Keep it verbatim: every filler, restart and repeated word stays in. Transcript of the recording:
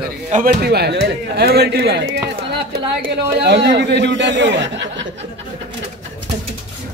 अब बंटी भाई, अरे बंटी भाई, अभी भी तो झूठा नहीं हुआ।